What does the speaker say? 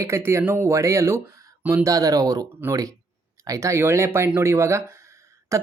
ಏಕತೆಯನ್ನು ಒಡೆಯಲು ಮುಂದಾದರು ಅವರು ನೋಡಿ, ಆಯಿತಾ? ಏಳನೇ ಪಾಯಿಂಟ್ ನೋಡಿ ಇವಾಗ.